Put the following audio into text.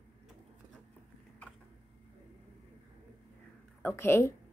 Okay.